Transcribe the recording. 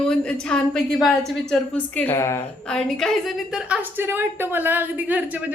येऊन छानपैकी बाळाची विचारपूस केली आणि काही जणी तर आश्चर्य वाटतं मला अगदी घरचे म्हणजे.